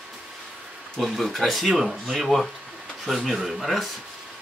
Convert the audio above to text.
Он был красивым, мы его формируем. Раз.